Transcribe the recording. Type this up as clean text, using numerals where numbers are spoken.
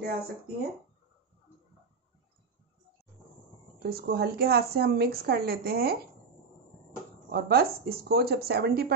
आ सकती हैं। तो इसको हल्के हाथ से हम मिक्स कर लेते हैं और बस इसको जब 70%